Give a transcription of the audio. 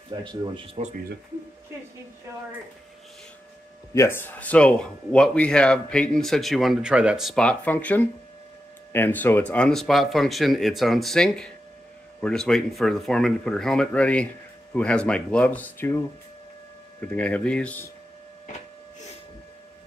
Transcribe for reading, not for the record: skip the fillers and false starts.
Actually, the one she's supposed to be using. She's short. Yes, so what we have, Peyton said she wanted to try that spot function. And so it's on the spot function, it's on sync. We're just waiting for the foreman to put her helmet ready, who has my gloves too. Good thing I have these.